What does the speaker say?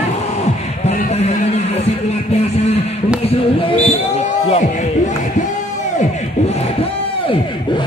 Pertahanannya asik luar biasa. Wisnu.